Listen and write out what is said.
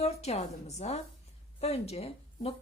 Kağıdımıza önce nokta